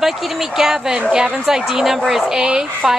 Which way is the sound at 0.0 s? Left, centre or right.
Centre.